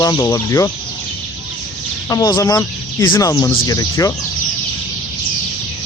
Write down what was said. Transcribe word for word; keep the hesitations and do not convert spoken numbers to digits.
Da olabiliyor. Ama o zaman izin almanız gerekiyor.